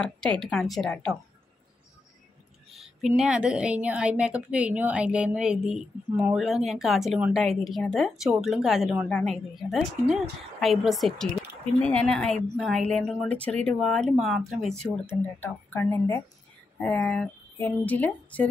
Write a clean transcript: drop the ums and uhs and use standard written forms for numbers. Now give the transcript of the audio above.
കറക്റ്റായിട്ട് കാണിച്ചു തരാം കേട്ടോ. പിന്നെ അത് കഴിഞ്ഞ് I makeup കഴിഞ്ഞു, ഐലൈനർ എഴുതി. മുകളിൽ ഞാൻ കാജലും കൊണ്ടാണ് എഴുതിയിരിക്കുന്നത്, ചുവട്ടിലും കാജലും കൊണ്ടാണ് എഴുതിയിരിക്കുന്നത്. പിന്നെ ഐബ്രോ സെറ്റ് ചെയ്തു. പിന്നെ ഞാൻ ഐലൈനറും കൊണ്ട് ചെറിയൊരു വാല് മാത്രം വെച്ച് കൊടുത്തിട്ടുണ്ട് കേട്ടോ. കണ്ണിന്റെ എൻഡിൽ.